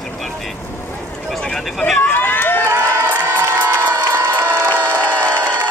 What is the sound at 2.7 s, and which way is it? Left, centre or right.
Crowd, right.